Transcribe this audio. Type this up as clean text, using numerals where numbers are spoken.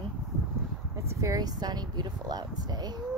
It's very sunny, beautiful out today.